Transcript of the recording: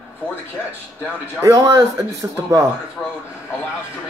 For the catch down to Jongens, en is de bal. Allows.